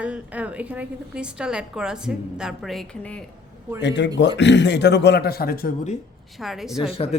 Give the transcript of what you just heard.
এখানে কিন্তু crystal add করা আছে। তারপরে এখানে এটারও গলাটা 6.5 ভরি। 6.5। এটার সাথে।